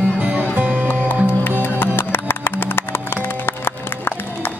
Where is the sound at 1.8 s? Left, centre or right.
Left.